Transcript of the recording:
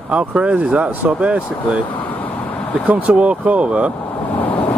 How crazy is that? So basically, they come to walk over.